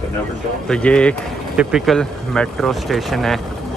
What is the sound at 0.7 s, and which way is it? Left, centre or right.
Speech, centre.